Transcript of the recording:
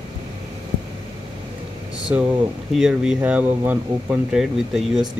So here we have a one open trade with the USD.